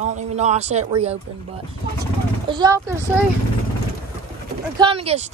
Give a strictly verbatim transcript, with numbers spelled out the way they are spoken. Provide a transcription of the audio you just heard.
I don't even know I said reopen, but as y'all can see, we kind of get